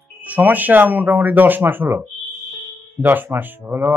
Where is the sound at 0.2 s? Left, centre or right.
Right.